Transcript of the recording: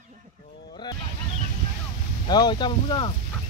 Ayo, Ica mlebu ta.